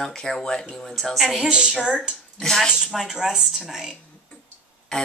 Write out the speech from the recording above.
Don't care what anyone tells And his shirt matched my dress tonight.